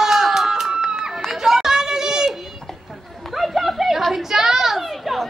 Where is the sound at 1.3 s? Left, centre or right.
Centre.